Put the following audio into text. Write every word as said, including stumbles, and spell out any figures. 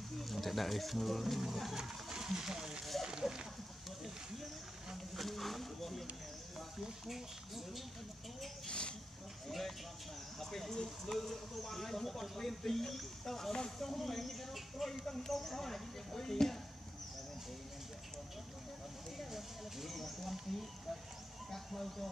តែដាក់ឲ្យស្ងួត។ ដល់ពេលលើលើទៅបានហើយ គាត់រៀនទីទៅអាដល់ចុះនោះឯង រុយទៅដុកហើយ។